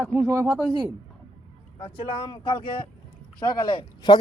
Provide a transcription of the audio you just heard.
কোন সময় ফাত হয়েছিল? যাচ্ছিলাম কালকে সকালে।